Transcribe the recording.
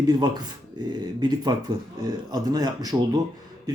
Bir vakıf, Birlik Vakfı adına yapmış olduğu bir